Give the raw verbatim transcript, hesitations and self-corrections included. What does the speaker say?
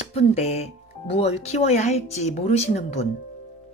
싶은데 무얼 키워야 할지 모르시는 분.